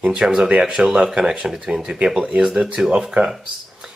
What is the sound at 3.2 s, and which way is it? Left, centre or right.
Speech, right.